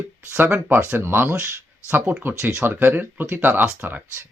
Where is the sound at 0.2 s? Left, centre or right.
Right.